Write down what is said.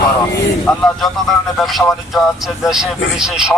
করো। আল্লাহ, যত ধরনের ব্যবসা বাণিজ্য আছে দেশে বিদেশে।